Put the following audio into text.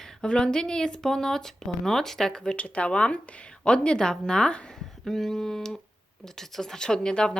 W Londynie jest ponoć, tak wyczytałam, od niedawna, znaczy, co znaczy od niedawna?